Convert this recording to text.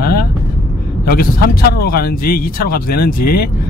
여기서 3차로로 가는지 2차로 가도 되는지.